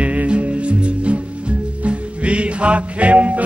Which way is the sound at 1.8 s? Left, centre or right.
Right.